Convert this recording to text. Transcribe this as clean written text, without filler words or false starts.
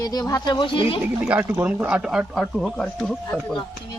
এদিকে ভাতটা বসিয়ে দিই। দেখি দেখি, আর একটু গরম করে, আর একটু হোক, আর একটু হোক, তারপরে। তুমি।